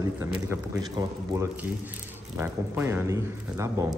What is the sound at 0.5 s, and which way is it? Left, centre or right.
A man's voice, centre.